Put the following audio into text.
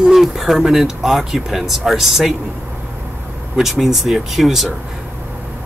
Only permanent occupants are Satan, which means the accuser.